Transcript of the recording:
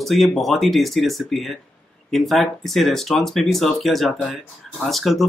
तो ये बहुत ही टेस्टी रेसिपी है। इनफैक्ट इसे रेस्टोरेंट्स में भी सर्व किया जाता है। आजकल तो।